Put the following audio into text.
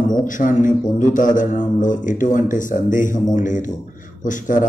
మోక్షాన్ని పొందుతాదనడంలో ఎటువంటి సందేహము లేదు. పుష్కర.